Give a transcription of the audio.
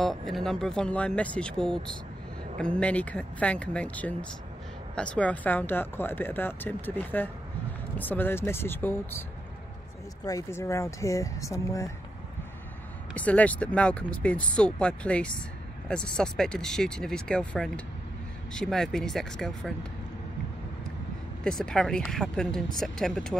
In a number of online message boards and many fan conventions. That's where I found out quite a bit about him, to be fair, on some of those message boards. So his grave is around here somewhere. It's alleged that Malcolm was being sought by police as a suspect in the shooting of his girlfriend. She may have been his ex-girlfriend. This apparently happened in September